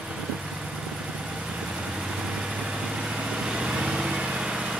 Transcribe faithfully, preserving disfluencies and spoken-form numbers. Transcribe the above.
(no speech)